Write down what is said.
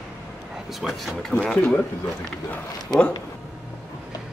Just wait for someone to come out. There's two workers, I think, about. What?